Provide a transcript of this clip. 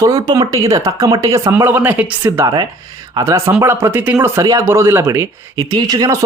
ಸ್ವಲ್ಪ ಮಟ್ಟಿಗಿದೆ, ತಕ್ಕ ಮಟ್ಟಿಗೆ ಸಂಬಳವನ್ನು ಹೆಚ್ಚಿಸಿದ್ದಾರೆ. ಆದರೆ ಸಂಬಳ ಪ್ರತಿ ತಿಂಗಳು ಸರಿಯಾಗಿ ಬರೋದಿಲ್ಲ ಬಿಡಿ. ಇತ್ತೀಚೆಗೇನೋ.